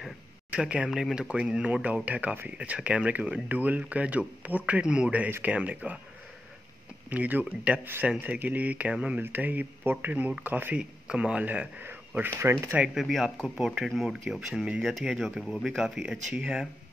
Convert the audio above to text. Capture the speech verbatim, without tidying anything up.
इसका कैमरे में तो कोई नो डाउट है, काफ़ी अच्छा कैमरे के डुअल का जो पोर्ट्रेट मोड है इस कैमरे का, ये जो डेप्थ सेंसर के लिए कैमरा मिलता है, ये पोर्ट्रेट मोड काफ़ी कमाल है। और फ्रंट साइड पे भी आपको पोर्ट्रेट मोड की ऑप्शन मिल जाती है, जो कि वो भी काफ़ी अच्छी है।